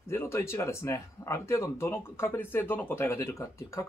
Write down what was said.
0と1がですね、ある程度どの確率でどの答えが出るかっていう確